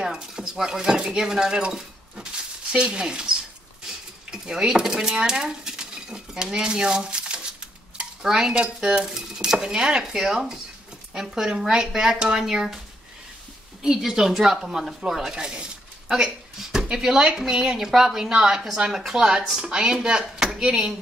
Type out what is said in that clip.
Is what we're going to be giving our little seedlings. You'll eat the banana, and then you'll grind up the banana peels and put them right back on your... You just don't drop them on the floor like I did. Okay, if you're like me, and you're probably not because I'm a klutz, I end up forgetting.